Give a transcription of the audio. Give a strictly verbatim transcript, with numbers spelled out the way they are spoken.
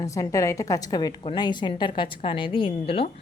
Centre అయితే కచ్చక పెట్టుకున్నా. ఈ సెంటర్ కచ్చక అనేది ఇందులో.